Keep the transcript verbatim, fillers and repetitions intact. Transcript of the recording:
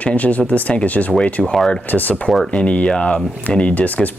Changes with this tank. It's just way too hard to support any um, any discus.